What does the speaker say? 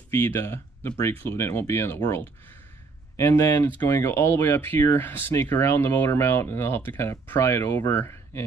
Feed the brake fluid in. It won't be in the world. And then it's going to go all the way up here, sneak around the motor mount, and I'll have to kind of pry it over.